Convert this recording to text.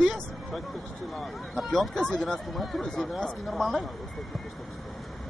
Jest? Tak strzelałem. Na piątkę z 11 metrów? Z 11 normalnej? Tak, ostatnio też tak strzelałem.